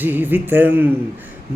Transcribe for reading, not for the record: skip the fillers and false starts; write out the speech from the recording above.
జీవితం.